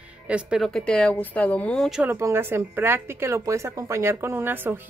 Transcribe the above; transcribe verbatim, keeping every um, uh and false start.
Espero que te haya gustado mucho, lo pongas en práctica y lo puedes acompañar con unas hojitas.